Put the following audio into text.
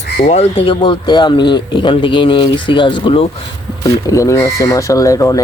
ওয়াল থেকে বলতে আমি এখান থেকেই নিয়ে গেছি গাছগুলো। এখানে আছে মাশাআল্লাহ, এটা অনেক।